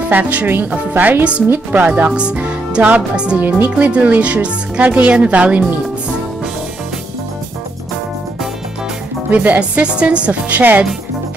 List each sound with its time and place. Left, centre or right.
0.1 s speech: right
2.1 s music: centre
3.3 s speech: right
3.8 s speech: right
9.3 s speech: right